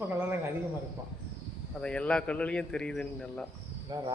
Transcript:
கல்லெல்லாம் இங்கே அதிகமாக இருப்பான். அதை எல்லா கல்லுலேயும் தெரியுதுன்னு நல்லா.